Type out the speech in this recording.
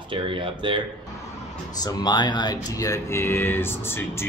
Area up there. So my idea is to do